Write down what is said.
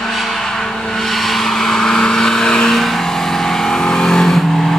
(no speech)